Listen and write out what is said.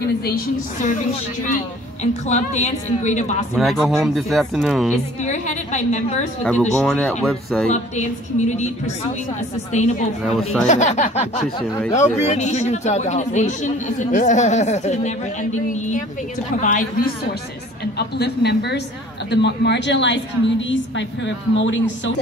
Organization serving street and club dance in Greater Boston. When I go home this afternoon, It's spearheaded by members within the I will go on that street and website club dance community pursuing a sustainable and I will sign that petition right That would be there. interesting inside the house. Organization is in response to the never-ending need to provide resources and uplift members of the marginalized communities by promoting social.